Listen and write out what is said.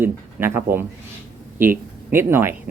นนะครับผม อีกนิดหน่อย